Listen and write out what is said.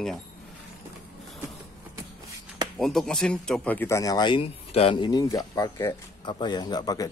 Untuk mesin coba kita nyalain, dan ini nggak pakai apa ya, nggak pakai.